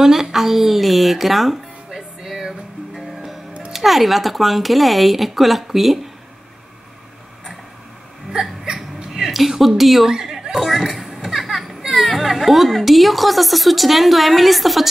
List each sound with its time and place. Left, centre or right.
0.0 s music: centre
3.7 s speech: centre
8.3 s hiccup: right
9.1 s a woman's voice: centre
10.0 s a sound: centre
10.6 s a child's voice: centre